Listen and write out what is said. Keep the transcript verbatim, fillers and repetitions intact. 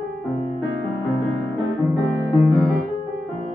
(no speech)